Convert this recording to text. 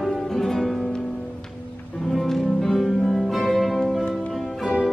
(no speech)